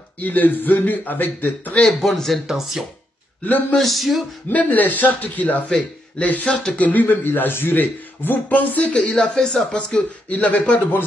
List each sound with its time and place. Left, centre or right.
0.2 s a man's voice: left
1.8 s speech: centre
2.4 s speech: centre
4.5 s a man's voice: left
9.1 s speech: centre
10.3 s a man's voice: left